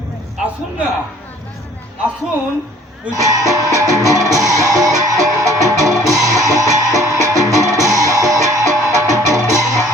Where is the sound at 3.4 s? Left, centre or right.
Right.